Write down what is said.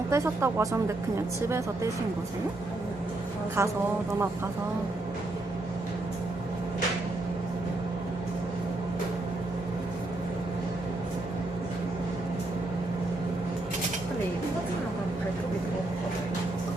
떼셨다고 하셨는데 그냥 집에서 떼신 거세요? 가서 너무 아파서. 근데 이게 터지면 그냥 발톱이 더 커져요.